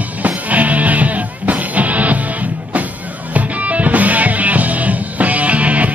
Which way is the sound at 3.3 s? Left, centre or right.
Right.